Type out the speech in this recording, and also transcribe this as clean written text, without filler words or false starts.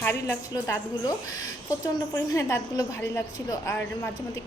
ভারী লাগছিলো দাঁতগুলো, প্রচণ্ড পরিমাণে দাঁতগুলো ভারী লাগছিলো। আর মাঝে মধ্যে।